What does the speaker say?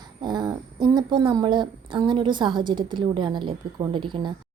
ഇന്നിപ്പോൾ നമ്മൾ അങ്ങനൊരു സാഹചര്യത്തിലൂടെയാണല്ലേ പോയിക്കൊണ്ടിരിക്കുന്നത്.